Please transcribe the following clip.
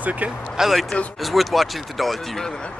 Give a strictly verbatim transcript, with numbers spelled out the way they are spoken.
It's okay. I liked it. It was worth watching at the Dollar Theater.